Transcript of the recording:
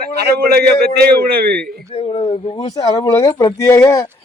அரபுலக பிரத்யேக உணவு. பிரத்யேக உணவு குபூஸ் அரபுலக பிரத்யேக.